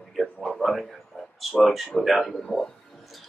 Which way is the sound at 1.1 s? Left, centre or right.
Left.